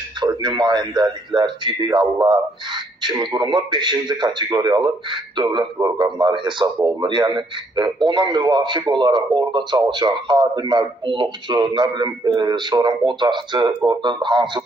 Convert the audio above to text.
Nümayəndəliklər, filiallar kimi qurumlar 5-ci kateqoriyalı dövlət orqanları hesab olunur. Yəni ona müvafiq olaraq orada çalışan xadimə, qulluqçu, nə bilim, sonra ocaqçı, orada hansı